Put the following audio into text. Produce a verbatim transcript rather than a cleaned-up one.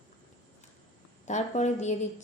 তারপরে দিয়ে দিচ্ছি।